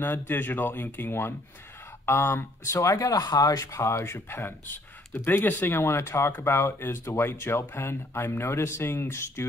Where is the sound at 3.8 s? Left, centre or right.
Left.